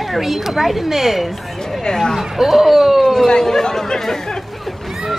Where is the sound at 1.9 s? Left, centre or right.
Centre.